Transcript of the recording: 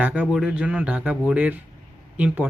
ঢাকা বোর্ডের জন্য ঢাকা বোর্ডের।